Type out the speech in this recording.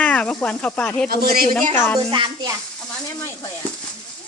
มากวนข้าวปาดเฮ็ดบุญกฐินนำกัน เบอร์ 3 เตี้ย เอามาแม่ไม่ข่อยอะ